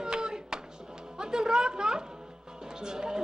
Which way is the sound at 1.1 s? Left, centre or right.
Right.